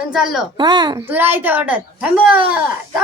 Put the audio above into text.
चाललो. हा. तुला इथे ऑर्डर. थांब.